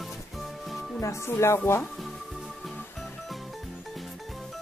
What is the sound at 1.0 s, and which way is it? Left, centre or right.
Music, left.